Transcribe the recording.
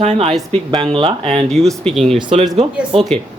Time I speak Bangla and you speak English. So let's go. Yes. Okay.